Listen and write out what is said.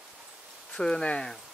通年。